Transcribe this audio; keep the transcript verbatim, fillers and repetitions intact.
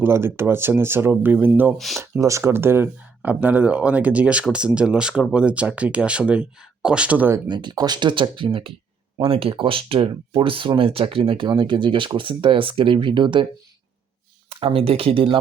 দেখতে পাচ্ছেন। এছাড়াও বিভিন্ন লস্করদের আপনারা অনেকে জিজ্ঞেস করছেন যে লস্কর পদের চাকরি কি আসলে কষ্টদায়ক নাকি, কষ্টের চাকরি নাকি, অনেকে কষ্টের পরিশ্রমের চাকরি নাকি অনেকে জিজ্ঞেস করছেন। তাই আজকের এই ভিডিওতে আমি দেখিয়ে দিলাম।